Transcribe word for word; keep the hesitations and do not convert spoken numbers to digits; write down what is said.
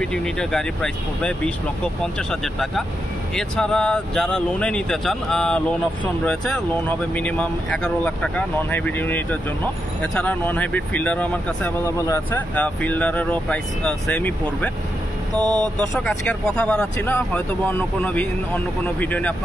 ইউনিটের গাড়ির প্রাইস পড়বে বিশ লক্ষ পঞ্চাশ হাজার টাকা। এছাড়া যারা লোনে নিতে চান, লোন অপশন রয়েছে, লোন হবে মিনিমাম এগারো লাখ টাকা নন হাইব্রিড ইউনিটের জন্য। এছাড়া নন হাইব্রিড ফিল্ডারও আমার কাছে অ্যাভেলেবল আছে, ফিল্ডারেরও প্রাইস সেমই পড়বে। তো দর্শক, আজকে আর কথা বাড়াচ্ছি না, হয়তো বা অন্য কোনো অন্য কোনো ভিডিও নিয়ে আপনার।